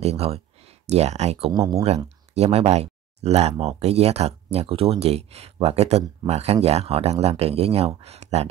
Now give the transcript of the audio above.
Yên thôi. Và ai cũng mong muốn rằng vé máy bay là một cái vé thật nha cô chú anh chị. Và cái tin mà khán giả họ đang lan truyền với nhau là.